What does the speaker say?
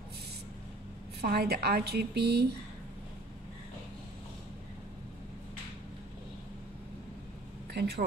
Find the RGB. Control.